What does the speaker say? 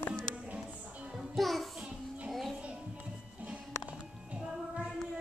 Bus.